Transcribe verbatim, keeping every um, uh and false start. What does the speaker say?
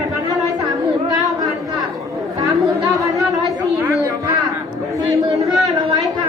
พันห้าร้อยสามหมื่นเก้าพันค่ะสามหมื่นเก้าพันห้าร้อยสี่หมื่นค่ะสี่หมื่นห้าร้อยค่ะ